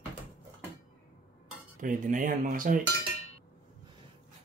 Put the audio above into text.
Pwede na yan mga soy.